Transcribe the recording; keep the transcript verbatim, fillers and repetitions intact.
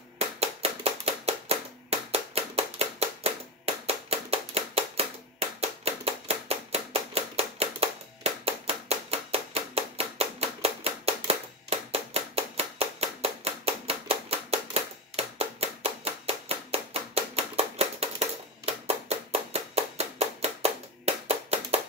(no speech)